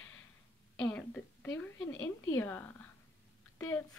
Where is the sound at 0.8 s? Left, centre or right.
Centre.